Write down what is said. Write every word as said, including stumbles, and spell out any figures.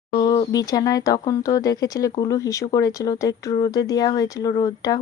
তো বিছানায় তখন তো দেখেছিলে গুলু হিসু করেছিল, তো একটু রোদে দেওয়া হয়েছিল, রোদটা।